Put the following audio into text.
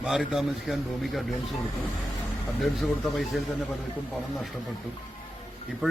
മാറി താമസിക്കാൻ ഭൂമിക്ക് അഡ്വാൻസ് കൊടുത്തു. അഡ്വാൻസ് കൊടുത്ത പൈസയിൽ തന്നെ പലർക്കും പണം നഷ്ടപ്പെട്ടു. ഇപ്പോഴും.